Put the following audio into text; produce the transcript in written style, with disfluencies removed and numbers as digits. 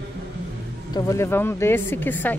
Então, eu vou levar um desse que sai.